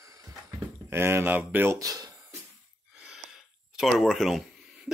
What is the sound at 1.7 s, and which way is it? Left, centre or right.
Speech, right.